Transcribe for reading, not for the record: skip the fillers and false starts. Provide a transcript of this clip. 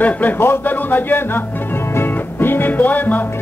Reflejos de luna llena y mi poema.